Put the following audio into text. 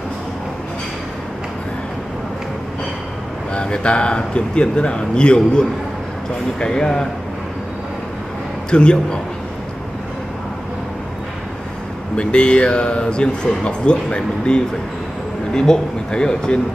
Và người ta kiếm tiền rất là nhiều luôn cho những cái thương hiệu của họ. Mình đi riêng phở Ngọc Vượng này, mình đi bộ mình thấy ở trên.